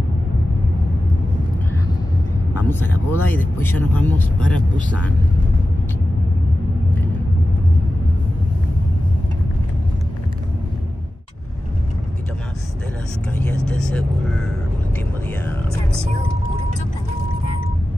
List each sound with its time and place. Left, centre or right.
2.6 s speech: centre
13.7 s speech: centre